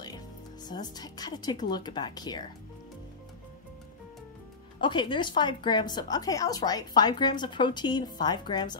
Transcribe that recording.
So let's kind of take a look back here. Okay, there's 5 grams of, okay, I was right. 5 grams of protein, 5 grams